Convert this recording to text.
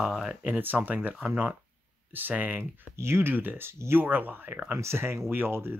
And it's something that I'm not saying, you do this, you're a liar. I'm saying we all do.